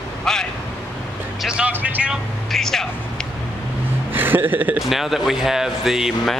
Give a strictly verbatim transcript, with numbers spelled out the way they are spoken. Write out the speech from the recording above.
All right, Justin Hawksmith channel, peace out. Now that we have the